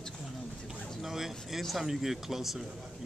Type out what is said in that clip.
What's going on with the red zone No, offense? anytime you get closer,